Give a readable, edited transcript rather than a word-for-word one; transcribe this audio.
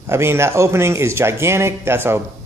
I mean, that opening is gigantic. That's a